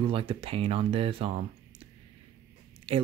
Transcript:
Like the paint on this. It